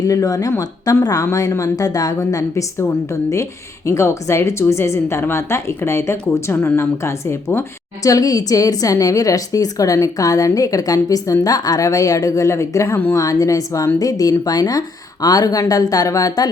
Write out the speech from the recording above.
ఇల్లులోనే మొత్తం రామాయణం అంతా దాగుంది అనిపిస్తూ ఉంటుంది. ఇంకా ఒక సైడ్ చూసేసిన తర్వాత ఇక్కడైతే కూర్చొని ఉన్నాము కాసేపు. యాక్చువల్గా ఈ చైర్స్ అనేవి రెస్ట్ తీసుకోవడానికి కాదండి. ఇక్కడ కనిపిస్తుందా 60 అడుగుల విగ్రహము ఆంజనేయ స్వామిది. దీనిపైన 6 గంటల తర్వాత.